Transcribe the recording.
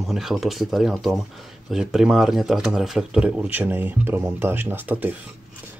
Ho nechal prostě tady na tom, takže primárně ten reflektor je určený pro montáž na stativ.